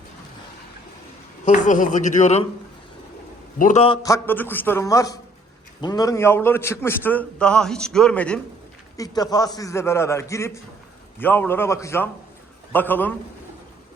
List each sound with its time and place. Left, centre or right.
1.5 s a man's voice: left
3.6 s a man's voice: left; by 13.1 s centre